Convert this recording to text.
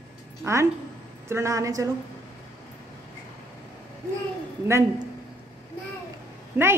आन चलो नहाने चलो। नहीं। नहीं।